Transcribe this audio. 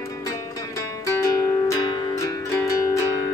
(no speech)